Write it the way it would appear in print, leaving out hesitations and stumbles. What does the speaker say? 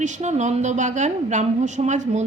Krishna Nandabagan Brahmo Samaj.